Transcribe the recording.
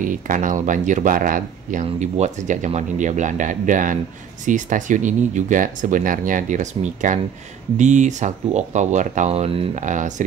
Kanal Banjir Barat yang dibuat sejak zaman Hindia Belanda, dan si stasiun ini juga sebenarnya diresmikan di 1 Oktober tahun